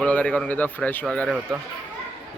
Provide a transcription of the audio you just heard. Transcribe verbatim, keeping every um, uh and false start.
वगैरे करून घेतो, फ्रेश वगैरे होतो.